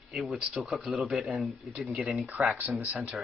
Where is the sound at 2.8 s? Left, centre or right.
Right.